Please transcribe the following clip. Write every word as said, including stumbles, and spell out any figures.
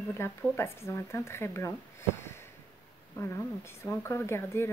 De la peau parce qu'ils ont un teint très blanc. Voilà, donc ils ont encore gardé.